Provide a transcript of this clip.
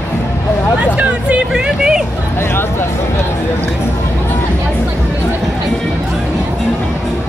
Let's go see Ruby!